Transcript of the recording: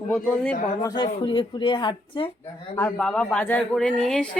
বোতল নিয়ে বরমশাই খুঁড়িয়ে খুঁড়িয়ে হাঁটছে, আর বাবা বাজার করে নিয়ে এসে।